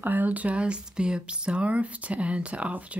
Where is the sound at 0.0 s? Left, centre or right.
Right.